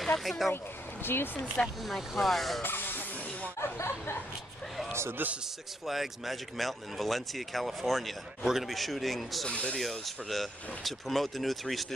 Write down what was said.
Got some juice and stuff in my car. I don't know if any of you want. So this is Six Flags Magic Mountain in Valencia, California. We're going to be shooting some videos to promote the new Three Stooges.